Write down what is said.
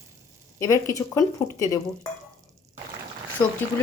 এবার কিছুক্ষণ ফুটতে দেব। সবজিগুলো।